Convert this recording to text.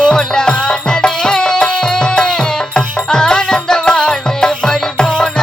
போல ஆனதே, ஆனந்த வாழ்வு பறிபோன.